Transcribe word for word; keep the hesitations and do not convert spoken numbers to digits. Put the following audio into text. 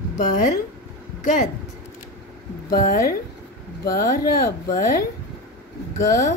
बरगद। बर बर बर ग।